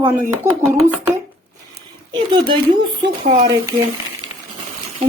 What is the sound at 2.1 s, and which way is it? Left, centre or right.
Speech, right.